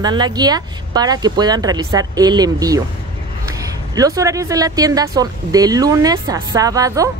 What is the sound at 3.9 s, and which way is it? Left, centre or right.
Speech, centre.